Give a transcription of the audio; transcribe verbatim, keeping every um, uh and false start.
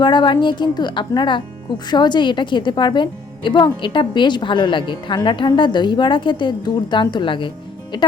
বড়া বানিয়ে কিন্তু আপনারা খুব সহজেই এটা খেতে পারবেন এবং এটা বেশ ভালো লাগে। ঠান্ডা ঠান্ডা দহি বড়া খেতে দুর্দান্ত লাগে। এটা।